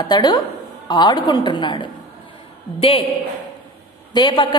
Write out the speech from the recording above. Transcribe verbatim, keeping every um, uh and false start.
అతడు ఆడుకుంటున్నాడు. They, they పక్కన.